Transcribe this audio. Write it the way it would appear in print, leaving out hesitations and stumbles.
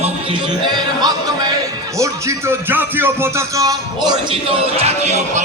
মুক্তিযুদ্ধের মাধ্যমে অর্জিত জাতীয় পতাকা, অর্জিত জাতীয়।